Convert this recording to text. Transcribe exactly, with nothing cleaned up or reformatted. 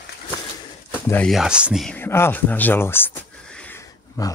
Da ja snimim, ali nažalost, malo.